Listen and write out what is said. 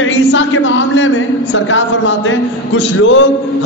ईसा के मामले में सरकार फरमाते हैं कुछ लोग।